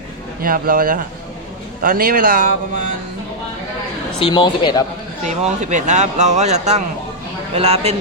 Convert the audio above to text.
นี่ครับเราจะ ตอนนี้เวลาประมาณ 4โมง11ครับ 4โมง11นะครับ เราก็จะตั้งเวลาเป็น